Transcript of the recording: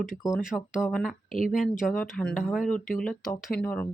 রুটি কোনো শক্ত হবে না, ইভেন যত ঠান্ডা হবে রুটিগুলো ততই নরম।